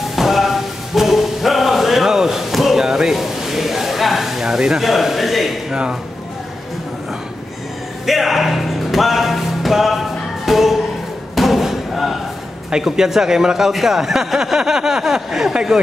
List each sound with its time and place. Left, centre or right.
0.1 s a sound: centre
5.7 s speech: centre
8.1 s music: centre
11.3 s slam: centre
12.7 s speech: centre